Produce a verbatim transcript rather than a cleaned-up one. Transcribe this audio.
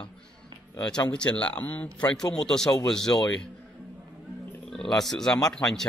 Trong cái triển lãm Frankfurt Motor Show vừa rồi là sự ra mắt hoành tráng.